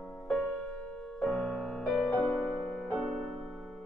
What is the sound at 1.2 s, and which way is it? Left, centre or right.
Music, centre.